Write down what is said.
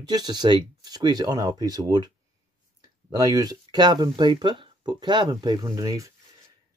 Just to say, squeeze it on our piece of wood. Then I use carbon paper, put carbon paper underneath.